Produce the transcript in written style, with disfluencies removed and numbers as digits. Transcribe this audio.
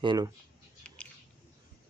Ayan o.